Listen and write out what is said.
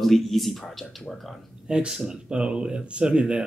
Easy project to work on. Excellent. Well, certainly there.